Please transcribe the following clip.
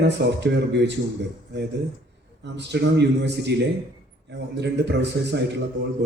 Software ഉപയോഗിച്ചുകൊണ്ട്, അതായത് Amsterdam യൂണിവേഴ്സിറ്റിയിലെ ഒന്ന് രണ്ട് പ്രൊഫസേഴ്സ് ആയിട്ടുള്ള പോൾ.